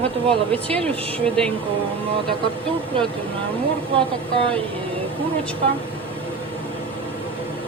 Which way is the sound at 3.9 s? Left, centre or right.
Centre.